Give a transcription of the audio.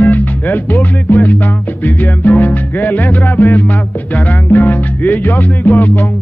El público está pidiendo que les grabe más charanga y yo sigo con.